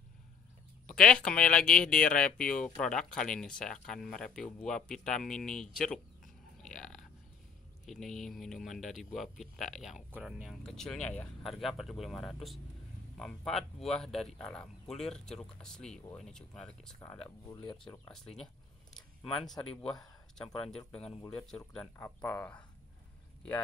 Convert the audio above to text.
Oke, kembali lagi di review produk. Kali ini saya akan mereview Buavita mini jeruk. Ya, ini minuman dari Buavita yang ukuran yang kecilnya ya. Harga 4.500. Manfaat buah dari alam, bulir jeruk asli. Oh, ini cukup menarik ya. Sekarang ada bulir jeruk aslinya. Minuman sari buah campuran jeruk dengan bulir jeruk dan apel. Ya,